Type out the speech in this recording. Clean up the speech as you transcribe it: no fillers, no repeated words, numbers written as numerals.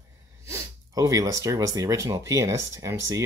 Hovie Lister was the original pianist, MC,